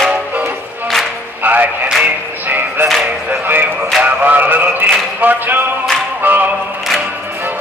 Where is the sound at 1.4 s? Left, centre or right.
Right.